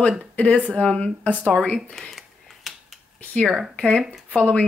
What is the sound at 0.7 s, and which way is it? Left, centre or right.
Speech, centre.